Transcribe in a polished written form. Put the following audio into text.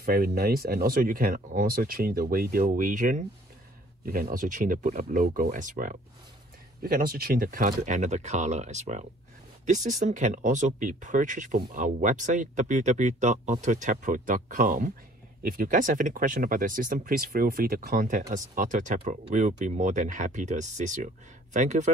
Very nice. And also you can also change the radio vision. You can also change the boot up logo as well. You can also change the car to another color as well. This system can also be purchased from our website, www.autotechpro.com. If you guys have any question about the system, please feel free to contact us, Autotechpro. We will be more than happy to assist you. Thank you very